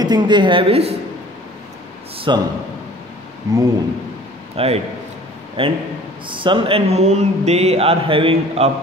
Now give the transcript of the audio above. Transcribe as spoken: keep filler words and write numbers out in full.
Thing they have is sun, moon, right? And sun and moon, they are having a